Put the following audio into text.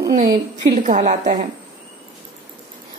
Field कहलाता है।